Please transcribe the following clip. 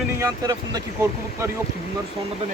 Yan tarafındaki korkulukları yoktu. Bunları sonradan